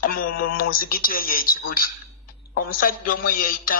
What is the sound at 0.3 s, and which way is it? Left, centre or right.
Speech, left.